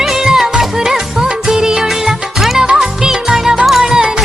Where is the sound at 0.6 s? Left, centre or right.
Centre.